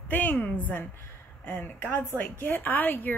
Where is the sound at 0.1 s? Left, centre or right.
Left.